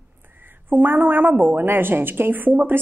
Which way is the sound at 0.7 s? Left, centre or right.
Right.